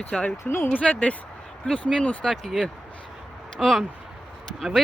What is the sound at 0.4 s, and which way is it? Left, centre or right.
Speech, left.